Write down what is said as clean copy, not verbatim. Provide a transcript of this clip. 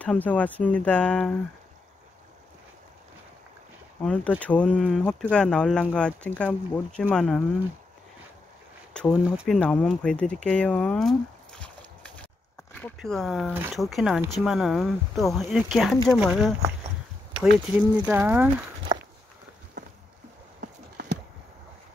탐사 왔습니다. 오늘도 좋은 호피가 나올란가 어쩐가 모르지만은 좋은 호피 나오면 보여드릴게요. 호피가 좋기는 않지만은 또 이렇게 한 점을 보여드립니다.